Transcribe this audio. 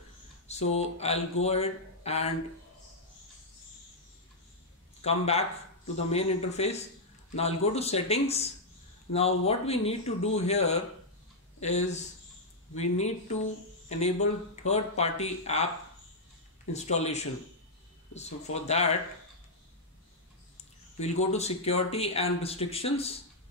So I'll go ahead and come back to the main interface. Now I'll go to settings. Now what we need to do here is we need to enable third-party app installation. So for that, we'll go to security and restrictions.